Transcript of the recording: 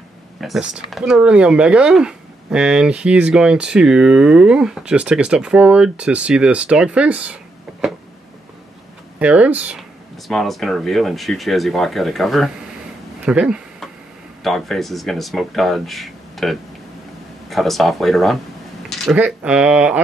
Missed. Missed. I'm going to run the Omega, and he's going to just take a step forward to see this Dogface. Arrows. This model's going to reveal and shoot you as you walk out of cover. Okay. Dogface is going to smoke dodge to cut us off later on. Okay, I